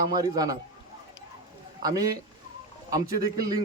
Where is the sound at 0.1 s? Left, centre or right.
Centre.